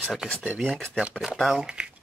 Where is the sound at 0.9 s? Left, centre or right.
Centre.